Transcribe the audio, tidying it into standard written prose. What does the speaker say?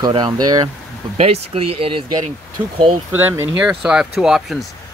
Go down there. But basically it is getting too cold for them in here, so I have two options.